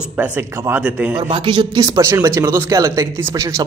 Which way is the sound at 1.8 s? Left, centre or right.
Right.